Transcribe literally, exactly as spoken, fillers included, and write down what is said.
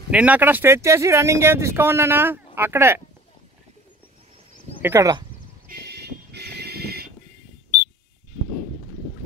నిన్న అక్కడ స్ట్రెచ్ చేసి రన్నింగ్ ఏం తీసుకోమన్నానా? అక్కడే ఇక్కడ రా.